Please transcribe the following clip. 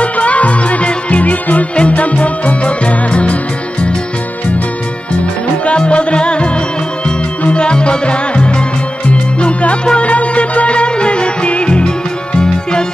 Padres que disculpen tampoco podrán. Nunca podrán, nunca podrán, nunca podrán separarme de ti. Si